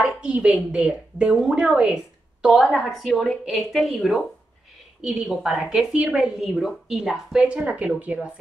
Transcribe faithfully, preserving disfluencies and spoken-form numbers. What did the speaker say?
Y vender de una vez todas las acciones, este libro, y digo para qué sirve el libro y la fecha en la que lo quiero hacer.